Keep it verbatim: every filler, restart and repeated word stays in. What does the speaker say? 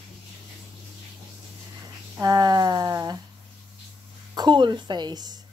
Uh, cool face.